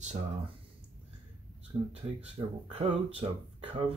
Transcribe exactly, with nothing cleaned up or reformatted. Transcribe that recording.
It's, uh, it's gonna take several coats. I've covered.